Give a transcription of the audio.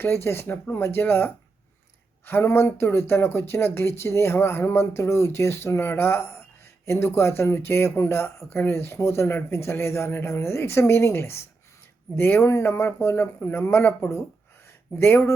Play చేసినప్పుడు మధ్యలో హనుమంతుడు తనకు వచ్చిన గ్లిచ్ని హనుమంతుడు చేస్తున్నాడా, ఎందుకు అతను చేయకుండా కానీ స్మూత్ నడిపించలేదు అనడం అనేది it's a meaningless. దేవుణ్ణి నమ్మనప్పుడు దేవుడు.